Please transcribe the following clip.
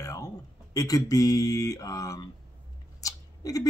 It could be.